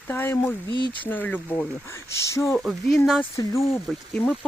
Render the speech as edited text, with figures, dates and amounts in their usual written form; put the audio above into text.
Вітаємо вічною любов'ю, що Він нас любить, і ми.